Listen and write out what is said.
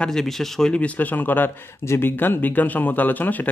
যে বিশেষ শৈলী, বিশ্লেষণ করার যে বিজ্ঞান, বিজ্ঞানসম্মত আলোচনা, সেটা।